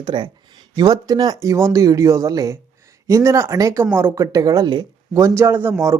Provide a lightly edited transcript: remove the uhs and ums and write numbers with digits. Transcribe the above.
ಸ್ನೇಹಿತರೆ, ಇವತ್ತಿನ ಈ ಒಂದು ವಿಡಿಯೋದಲ್ಲಿ ಇಂದಿನ ಅನೇಕ ಮಾರುಕಟ್ಟೆಗಳಲ್ಲಿ ಗೊಂಜಾಳದ.